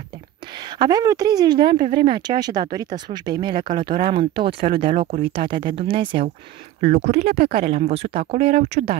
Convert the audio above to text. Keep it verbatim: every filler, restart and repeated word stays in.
Aveam vreo treizeci de ani pe vremea aceea și datorită slujbei mele călătoream în tot felul de locuri uitate de Dumnezeu. Lucrurile pe care le-am văzut acolo erau ciudate.